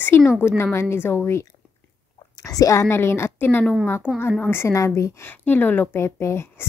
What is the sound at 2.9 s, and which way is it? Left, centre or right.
A woman's voice, left.